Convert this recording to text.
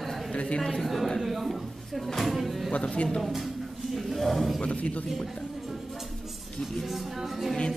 350, 400, 450, 500.